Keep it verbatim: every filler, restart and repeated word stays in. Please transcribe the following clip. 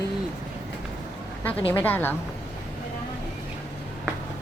นั่งตรงนี้ไม่ได้เหรอ ไม่ได้